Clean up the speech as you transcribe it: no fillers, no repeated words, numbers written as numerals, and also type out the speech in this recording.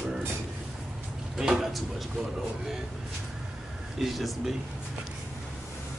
We ain't got too much going on, man. It's just me.